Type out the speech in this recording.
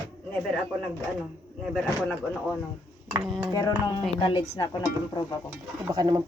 Never ako nag-ano-honor. Yan. Pero nung Okay na. college na ako, nag-improve ako. Baka naman.